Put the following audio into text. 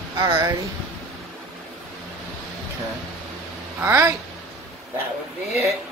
Alrighty. Okay. Alright. That would be it.